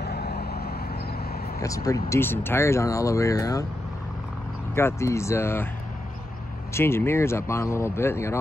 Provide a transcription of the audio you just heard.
Got some pretty decent tires on all the way around. Got these changing mirrors up on a little bit. You got